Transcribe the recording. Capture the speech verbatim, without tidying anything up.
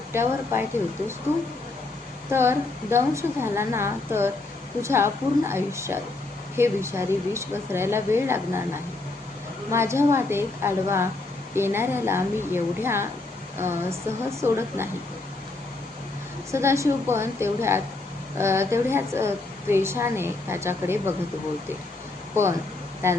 बिबट्यावर पाय ठेवतोस तू? तर दंश झाला ना तर तुझ्या पूर्ण आयुष्यात हे विषारी विष पसरायला वेळ लागणार नाही. माझ्या वाटेत आडवा येणाऱ्याला मी एवढ्या सहज सोडत नाही. सदाशिव पण तेवढ्याच त्वेषाने त्याच्याकडे बघत बोलते. पण.